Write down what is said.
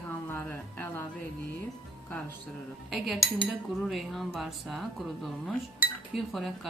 Reyhanları əlavə eləyib qarışdırırıq. Əgər kimdə quru reyhan varsa, qurudulmuş, bir xörək.